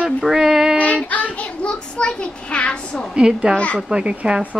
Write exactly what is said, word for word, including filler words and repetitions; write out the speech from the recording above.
The bridge. And um, it looks like a castle. It does Yeah. look like a castle.